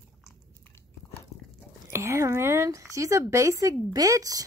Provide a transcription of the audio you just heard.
Yeah, man. She's a basic bitch.